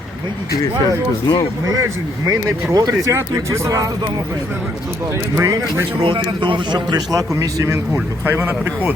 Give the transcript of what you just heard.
Дивіться, знову. Ми не проти. 30 числа. Ми не проти того, щоб прийшла комісія Мінкульту. Хай вона приходить.